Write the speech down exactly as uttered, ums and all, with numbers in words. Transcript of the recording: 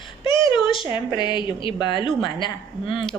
Pero, syempre, yung iba, luma na. Hmm,